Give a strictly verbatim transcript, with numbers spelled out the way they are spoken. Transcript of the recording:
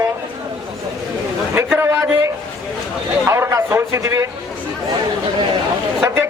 ನಿಖರವಾಗಿ ಅವ್ರನ್ನ ಸೋಲಿಸಿದ್ವಿ. ಸದ್ಯಕ್ಕೆ.